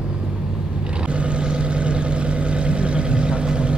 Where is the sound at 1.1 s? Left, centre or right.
Right.